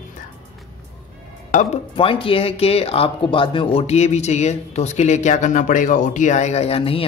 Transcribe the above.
अब पॉइंट ये है कि आपको बाद में OTA भी चाहिए, तो उसके लिए क्या करना पड़ेगा, OTA आएगा या नहीं।